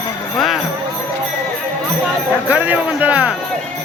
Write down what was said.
बाबा, गर्दी बघून जरा.